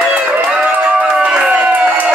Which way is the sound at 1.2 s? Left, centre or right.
Right.